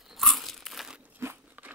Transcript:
(no speech)